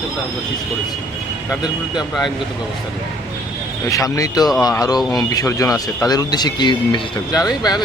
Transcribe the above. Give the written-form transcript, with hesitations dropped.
আমরা সিজ করেছি, তাদের বিরুদ্ধে আমরা আইনগত ব্যবস্থা নেব। সামনেই তো আরও বিসর্জন আছে, তাদের উদ্দেশ্যে কি মেসেজ থাকবে? যারাই।